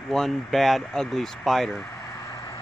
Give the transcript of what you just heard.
One bad, ugly spider.